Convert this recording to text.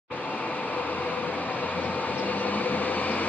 (no speech)